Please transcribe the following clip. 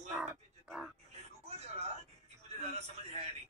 पापा। मुझे ज्यादा समझ है नहीं।